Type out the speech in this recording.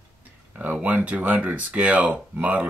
A 1/200 scale model.